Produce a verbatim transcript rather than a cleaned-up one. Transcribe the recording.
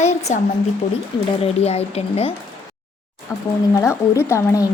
പയർ ചമ്മന്തിപ്പൊടി ഇവിടെ റെഡി ആയിട്ടുണ്ട്. അപ്പോൾ നിങ്ങൾ ഒരു തവണ.